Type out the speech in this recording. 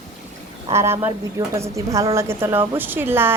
আর আমার ভিডিওটা যদি ভালো লাগে তাহলে অবশ্যই লাইক।